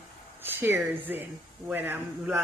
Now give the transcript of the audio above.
Cheers in when I'm vlogging.